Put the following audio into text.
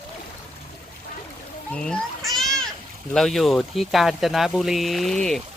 หืม เราอยู่ที่กาญจนบุรี